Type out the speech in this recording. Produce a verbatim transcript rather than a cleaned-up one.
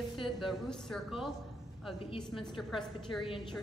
Gifted the Ruth Circle of the Eastminster Presbyterian Church.